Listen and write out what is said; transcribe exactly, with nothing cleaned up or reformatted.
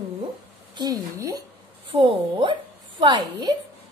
Two, three, four, five.